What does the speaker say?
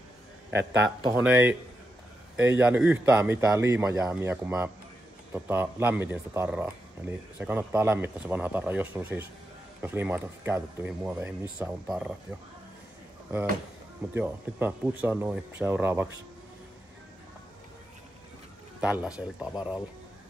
Että tohon ei jäänyt yhtään mitään liimajäämiä, kun mä lämmitin sitä tarraa. Eli se kannattaa lämmittää se vanha tarra, jos liimaat käytettyihin muoveihin, missä on tarrat jo. Mut joo, nyt mä putsaan noin seuraavaksi tällaisella tavaralla.